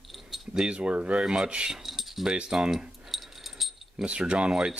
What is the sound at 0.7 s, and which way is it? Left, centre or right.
Speech, right.